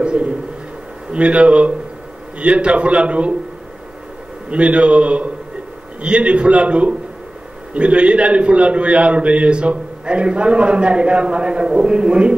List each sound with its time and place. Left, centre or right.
0.0 s a sound: right
1.1 s a man's voice: right
4.5 s a man's voice: right